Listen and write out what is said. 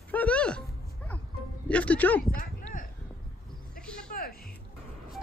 Right there. You have to jump. Zach, look. Look in the bush.